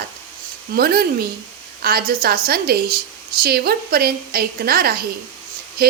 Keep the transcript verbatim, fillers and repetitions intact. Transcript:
म्हणून मी आजचा संदेश शेवटपर्यंत ऐकणार आहे. हे.